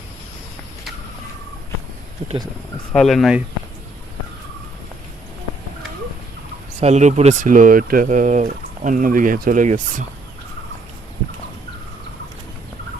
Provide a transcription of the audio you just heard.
এটা সালে নাই, সালের উপরে ছিল, এটা অন্যদিকে চলে গেছে।